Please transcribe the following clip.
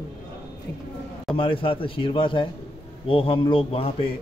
हमारे साथ आशीर्वाद है, वो हम लोग वहाँ पे।